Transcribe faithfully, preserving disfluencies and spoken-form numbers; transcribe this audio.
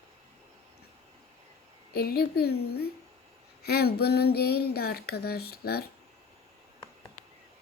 elli bin mi? Hem bunun değildi arkadaşlar.